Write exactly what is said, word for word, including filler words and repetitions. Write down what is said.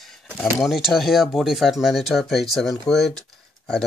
A monitor here, body fat monitor, paid seven quid. I don't.